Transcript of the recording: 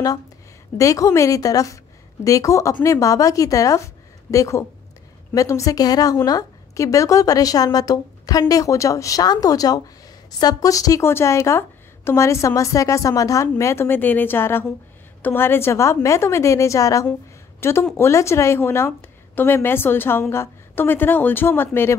ना। देखो मेरी तरफ, देखो अपने बाबा की तरफ, देखो मैं तुमसे कह रहा हूँ ना कि बिल्कुल परेशान मत हो, ठंडे हो जाओ, शांत हो जाओ, सब कुछ ठीक हो जाएगा। तुम्हारी समस्या का समाधान मैं तुम्हें देने जा रहा हूँ, तुम्हारे जवाब मैं तुम्हें देने जा रहा हूँ। जो तुम उलझ रहे हो ना, तुम्हें मैं सुलझाऊंगा। तुम इतना उलझो मत मेरे।